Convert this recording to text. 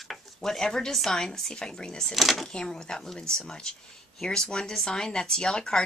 Whatever design, let's see if I can bring this into the camera without moving so much. Here's one design, that's yellow card.